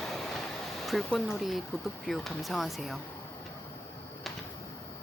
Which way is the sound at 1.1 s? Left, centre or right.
Centre.